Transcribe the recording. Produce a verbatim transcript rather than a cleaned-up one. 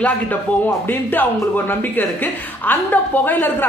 நிலா கிட்ட போகும் அப்படின்ட்டு அவங்களுக்கு ஒரு நம்பிக்கை இருக்கு. அந்த புகையில இருக்கிற